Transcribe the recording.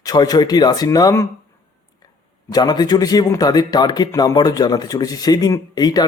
ছয়টি রাশির নাম জানাতে চলেছি এবং তাদের টার্গেট নাম্বারও জানাতে চলেছি। সেই দিন এই।